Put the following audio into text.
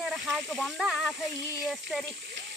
खाएको भन्दा आफै यसरी।